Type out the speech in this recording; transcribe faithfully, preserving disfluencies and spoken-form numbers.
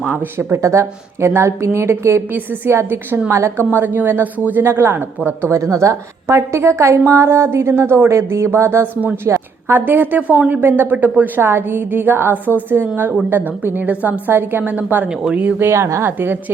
ആവശ്യപ്പെട്ടത്. എന്നാൽ പിന്നീട് K P C C അധ്യക്ഷൻ മലക്കം മറിഞ്ഞുവെന്ന സൂചനകളാണ് പുറത്തുവരുന്നത്. പട്ടിക കൈമാറാതിരുന്നതോടെ ദീപാദാസ് മുൻഷി അദ്ദേഹത്തെ ഫോണിൽ ബന്ധപ്പെട്ടപ്പോൾ ശാരീരിക അസ്വാസ്ഥ്യങ്ങൾ ഉണ്ടെന്നും പിന്നീട് സംസാരിക്കാമെന്നും പറഞ്ഞ് ഒഴിയുകയാണ് അദ്ദേഹം.